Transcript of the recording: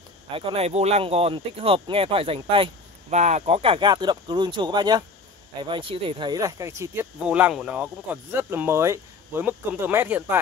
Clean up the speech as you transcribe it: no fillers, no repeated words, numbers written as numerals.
Đấy, con này vô lăng còn tích hợp nghe thoại rảnh tay và có cả ga tự động cruise control các bác nhé. Đấy, và anh chị có thể thấy này, các chi tiết vô lăng của nó cũng còn rất là mới với mức công tơ mét hiện tại.